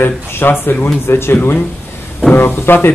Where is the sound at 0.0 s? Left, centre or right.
Left.